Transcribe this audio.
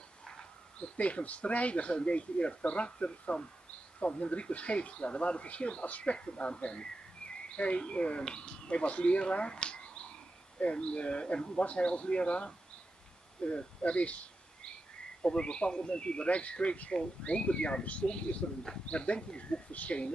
Het tegenstrijdige een beetje in het karakter van Hendrikus Scheepstra. Er waren verschillende aspecten aan hem. Hij was leraar. En hoe was hij als leraar? Er is op een bepaald moment toen de Rijkskweekschool 100 jaar bestond, is er een herdenkingsboek verschenen.